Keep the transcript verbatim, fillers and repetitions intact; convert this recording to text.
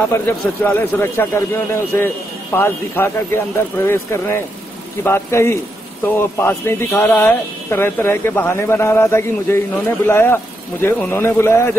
पर जब सचिवालय सुरक्षा कर्मियों ने उसे पास दिखा करके अंदर प्रवेश करने की बात कही तो वो पास नहीं दिखा रहा है, तरह तरह के बहाने बना रहा था कि मुझे इन्होंने बुलाया, मुझे उन्होंने बुलाया।